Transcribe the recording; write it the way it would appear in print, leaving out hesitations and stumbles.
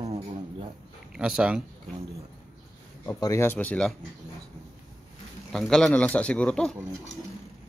Asang? O parehas ba sila? Tanggalan na lang sa siguro to.